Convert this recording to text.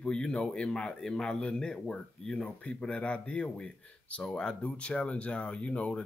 You know, in my little network, you know, people that I deal with. So I do challenge y'all, you know, to